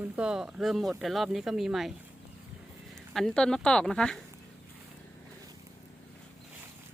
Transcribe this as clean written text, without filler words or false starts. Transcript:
ก็เริ่มหมดแต่รอบนี้ก็มีใหม่ อันนี้ต้นมะกอกนะคะ